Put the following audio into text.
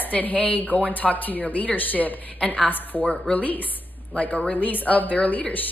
Hey, go and talk to your leadership and ask for release, like a release of their leadership.